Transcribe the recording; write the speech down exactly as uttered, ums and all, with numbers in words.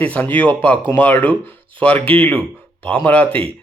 సంజీవప్ప కుమారుడు స్వర్గీయులు పామరాతి.